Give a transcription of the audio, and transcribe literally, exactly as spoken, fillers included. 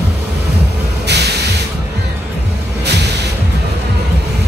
(no speech)